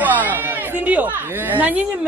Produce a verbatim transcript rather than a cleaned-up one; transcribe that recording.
Si ndio? Na nyinyi.